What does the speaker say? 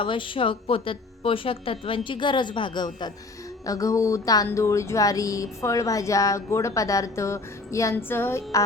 आवश्यक पोषक तत्वांची गरज भागवतात. गहू, तांदूळ, ज्वारी, फळभाज्या, गोड पदार्थ यांचं.